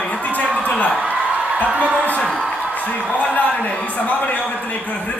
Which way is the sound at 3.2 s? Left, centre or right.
Left.